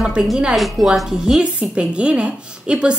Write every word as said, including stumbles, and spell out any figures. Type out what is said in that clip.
Pengine alikuwa akihisi pengine ipo.